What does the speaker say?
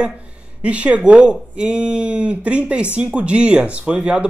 E chegou em 35 dias. Foi enviado.